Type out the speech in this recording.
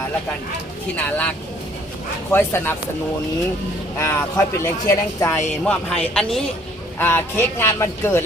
และกันที่น่ารัก คอยสนับสนุน คอยเป็นแรงเชียร์แรงใจ มอบให้อันนี้ เค้กงานวันเกิด